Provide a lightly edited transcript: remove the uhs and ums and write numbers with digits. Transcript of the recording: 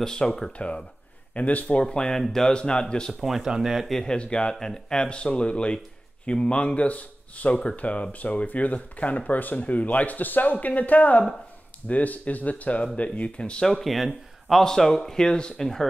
The soaker tub. And this floor plan does not disappoint on that. It has got an absolutely humongous soaker tub. So if you're the kind of person who likes to soak in the tub, this is the tub that you can soak in. Also, his and her.